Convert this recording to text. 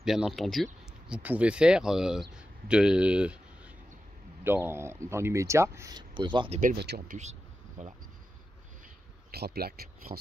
Bien entendu, vous pouvez faire dans l'immédiat, vous pouvez voir des belles voitures en plus. Voilà. Trois plaques.